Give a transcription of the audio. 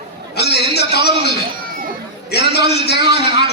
அதுல எந்த தவறும் இல்லை. ஏனென்றால் இது ஜனநாயக நாடு.